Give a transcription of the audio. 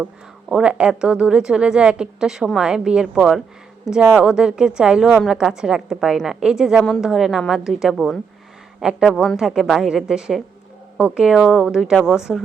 ওরা এত দূরে চলে যায় এক একটা সময় বিয়ের পর, যা ওদেরকে চাইলেও আমরা কাছে রাখতে পারি না। এই যে যেমন ধরেন আমার দুইটা বোন, একটা বোন থাকে বাহিরের দেশে, ওকেও 2টা বছর।